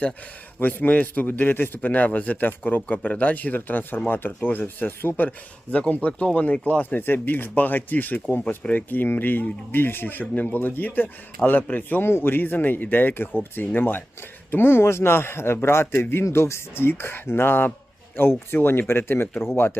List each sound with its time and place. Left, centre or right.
0.6 s a man's voice: left